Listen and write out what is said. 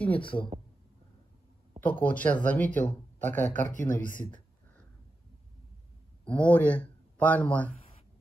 Гостиницу. Только вот сейчас заметил, такая картина висит. Море, пальма.